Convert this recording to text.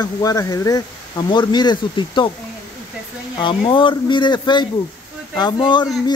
Jugar ajedrez. Amor, mire su TikTok. Amor, mire Facebook. Amor, mire.